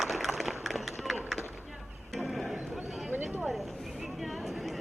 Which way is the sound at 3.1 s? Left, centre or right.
Right.